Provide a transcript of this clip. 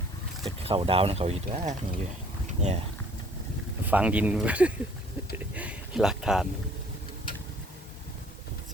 จะเข้าดาวนะเขาอีกแล้วนี่อยู่เนี่ย ฝังดิน หลักฐาน